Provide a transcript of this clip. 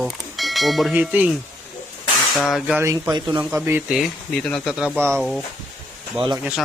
Overheating. At galing pa ito ng Cavite, dito nagtatrabaho. Balak niya.